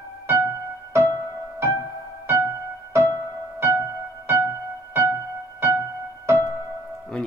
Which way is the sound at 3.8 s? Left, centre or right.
Right.